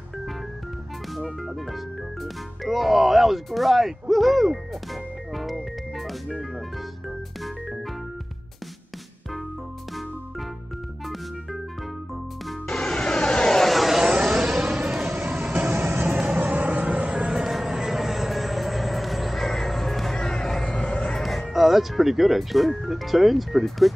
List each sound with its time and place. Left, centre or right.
1.1 s speech: centre
5.3 s music: centre
12.6 s music: centre
13.7 s a sound: centre
14.0 s vehicle: centre
15.7 s vehicle: right
16.1 s vehicle: right
17.3 s vehicle: centre
21.1 s speech: centre